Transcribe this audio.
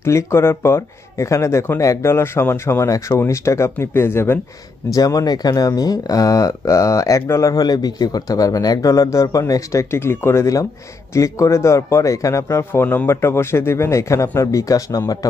Click করার পর এখানে দেখুন $1 সমান সমান 119 টাকা আপনি পেয়ে যাবেন। যেমন এখানে আমি $1 হলে বিক্রি করতে পারবেন। $1 দেওয়ার পর নেক্সট একটি ক্লিক করে দিলাম। ক্লিক করে দেওয়ার পর এখানে আপনার ফোন নাম্বারটা বসিয়ে দিবেন, এখানে আপনার বিকাশ নাম্বারটা।